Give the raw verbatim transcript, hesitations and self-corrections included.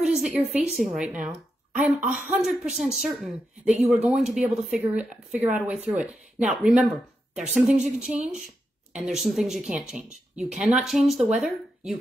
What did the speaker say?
It is that you're facing right now, I am a hundred percent certain that you are going to be able to figure, figure out a way through it. Now, remember, there's some things you can change and there's some things you can't change. You cannot change the weather. You